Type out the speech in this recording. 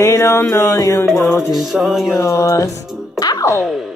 They don't know you know this yours. Ow!